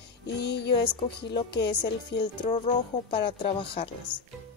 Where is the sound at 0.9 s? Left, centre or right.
Centre.